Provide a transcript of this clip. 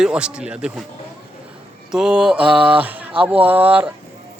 Australia দেখুন। তো আবহাওয়ার।